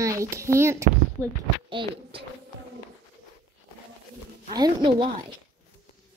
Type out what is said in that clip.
I can't click edit. I don't know why.